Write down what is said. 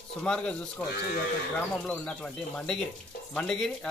సుమారుగా చూసుకోవచ్చు ఈ యొక్క గ్రామంలో ఉన్నటువంటి మండగిరి.